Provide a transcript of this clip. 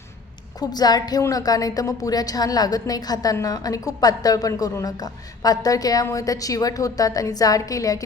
खूप जाड ठेवू नका, नाही तर मग पुऱ्या छान लागत नाही खाताना, आणि खूप पातळ पण करू नका. पातळ केल्यामुळे त्या चिवट होतात आणि जाड केल्या की.